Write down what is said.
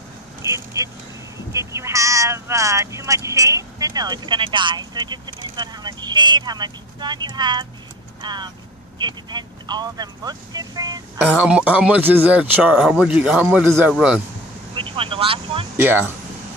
If you have too much shade, then no, it's going to die. So it just depends on how much shade, how much sun you have. It depends. All of them look different. How much is that chart? How much does that run? Which one? The last one? Yeah.